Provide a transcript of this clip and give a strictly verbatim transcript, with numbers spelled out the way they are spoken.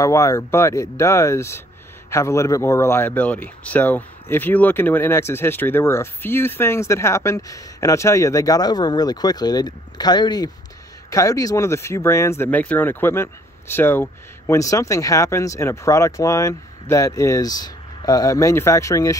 Wire, but it does have a little bit more reliability. So if you look into an N X's history, there were a few things that happened, and I'll tell you, they got over them really quickly. They, Kioti, Kioti is one of the few brands that make their own equipment. So when something happens in a product line that is a manufacturing issue,